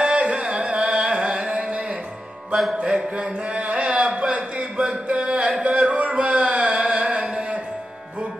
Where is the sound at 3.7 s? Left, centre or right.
Right.